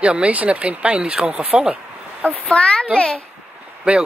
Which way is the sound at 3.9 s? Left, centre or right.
Right.